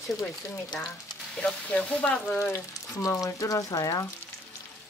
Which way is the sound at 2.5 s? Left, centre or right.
Left.